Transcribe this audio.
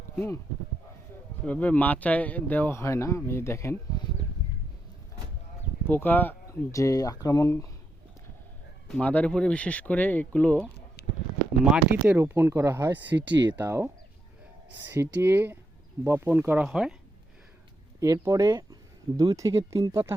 এভাবে মাচায় দেওয়া হয় না। আমি দেখেন পোকা যে আক্রমণ মাদারীপুরে বিশেষ করে এগুলো মাটিতে রোপণ করা হয়, ছিটিয়ে, তাও ছিটিয়ে বপন করা হয়। এরপরে 2 থেকে 3 পাতা।